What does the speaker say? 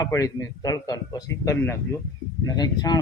પડી, મેં તડકાનું પછી કરી નાખજો અને કંઈક છાણ.